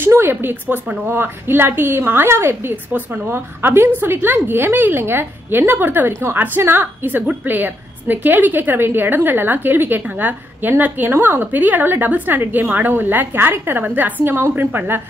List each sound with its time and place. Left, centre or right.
0.2 s a woman's voice: right
2.7 s a woman's voice: right